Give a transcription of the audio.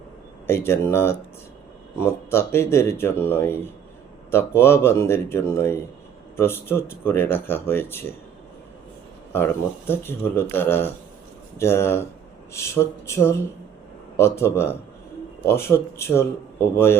এই জান্নাত মুত্তাকিদের জন্যই, তাকওয়াবানদের জন্যই প্রস্তুত করে রাখা হয়েছে। আর মুত্তাকি হলো তারা যারা সচ্ছল অথবা অসচ্ছল উভয়।